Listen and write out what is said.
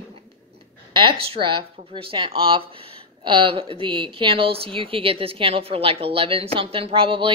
Extra percent off of the candles. So you could get this candle for like 11 something probably.